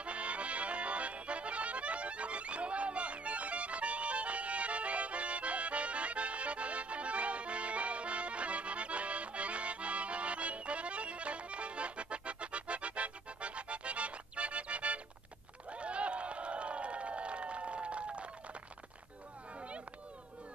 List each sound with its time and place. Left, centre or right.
0.0 s accordion: right
15.7 s crowd: right